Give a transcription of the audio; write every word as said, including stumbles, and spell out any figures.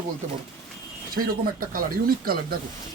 বলতে পারো, সেই রকম একটা colour, unique colour দেখো।